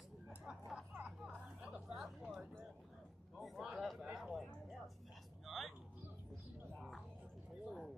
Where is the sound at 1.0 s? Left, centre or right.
Centre.